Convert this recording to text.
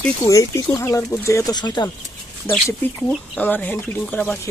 পিকু, এই পিকু হালার যে এত শয়তান, এটা হচ্ছে পিকু, আমার হ্যান্ড ফিডিং করা পাখি।